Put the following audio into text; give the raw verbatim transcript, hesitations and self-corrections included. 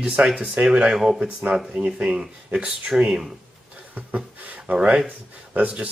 Decide to save it, I hope it's not anything extreme. All right, let's just